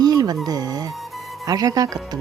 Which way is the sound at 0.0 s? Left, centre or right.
Right.